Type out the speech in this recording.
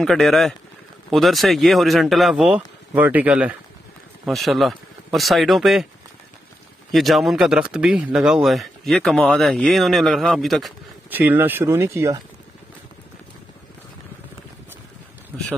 उनका डेरा है। उधर से ये हॉरिजॉन्टल है, वो वर्टिकल है माशाल्लाह। और साइडों पे ये जामुन का दरख्त भी लगा हुआ है। ये कमाद है, ये इन्होंने लग रहा अभी तक छीलना शुरू नहीं किया।